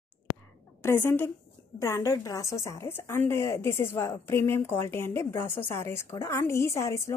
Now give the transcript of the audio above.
Presenting branded brasso sarees and this is premium quality అండి brasso saris కూడా. And ఈ శారీస్లో.